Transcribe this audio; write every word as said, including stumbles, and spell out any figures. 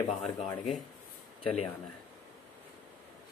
बाहर गाड़ के चले आना है।